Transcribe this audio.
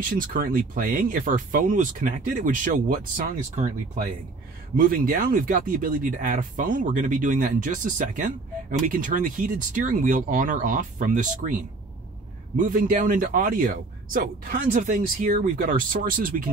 Currently playing. If our phone was connected, it would show what song is currently playing. Moving down, we've got the ability to add a phone. We're going to be doing that in just a second. And we can turn the heated steering wheel on or off from the screen. Moving down into audio. So tons of things here. We've got our sources. We can